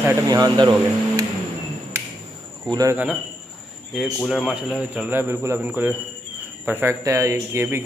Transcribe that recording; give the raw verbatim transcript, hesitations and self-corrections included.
Setup यहाँ अंदर हो गया कूलर का ना, ये कूलर माशाल्लाह से चल रहा है बिल्कुल, अब इनको परफेक्ट है। ये, ये भी।